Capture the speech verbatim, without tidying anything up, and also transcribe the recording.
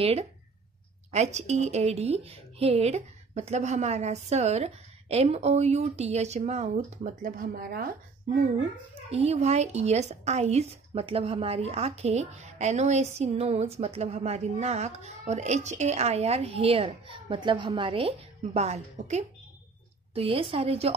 Head, H E A D head मतलब हमारा sir, M O U T H mouth मतलब हमारा मुंह, E Y E S eyes मतलब हमारी आंखें, N O S E nose मतलब हमारी नाक और H A I R hair मतलब हमारे बाल। ओके, तो ये सारे जो।